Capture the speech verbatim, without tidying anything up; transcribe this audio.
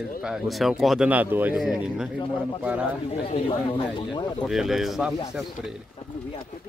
Você é o coordenador aí dos meninos, né? Ele mora no Pará, aí pediu pra mim aí. Beleza. Salve Celso Freire.